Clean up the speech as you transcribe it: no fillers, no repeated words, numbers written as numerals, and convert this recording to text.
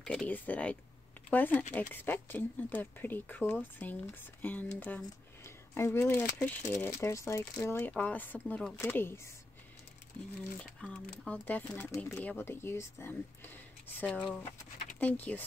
Goodies that I wasn't expecting. They're pretty cool things, and I really appreciate it. There's like really awesome little goodies, and I'll definitely be able to use them. So thank you.